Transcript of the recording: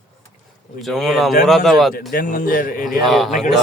Jamuna Moradabad. দেওয়ানগঞ্জের area. হ্যাঁ।